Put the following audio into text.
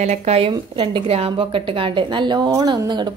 ഏലക്കായും 2 ഗ്രാമ്പൊക്കെ ഇട്ടുകാണ്ട് നല്ലോണം ഒന്ന് ഇങ്ങോട്ട്.